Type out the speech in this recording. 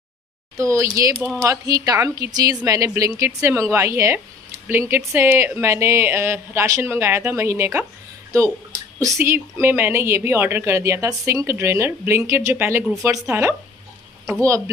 तो ये बहुत ही काम की चीज़ मैंने ब्लिंकिट से मंगवाई है। ब्लिंकिट से मैंने राशन मंगाया था महीने का, तो उसी में मैंने ये भी ऑर्डर कर दिया था, सिंक ड्रेनर। ब्लिंकिट जो पहले ग्रूफर्स था ना, वो अब।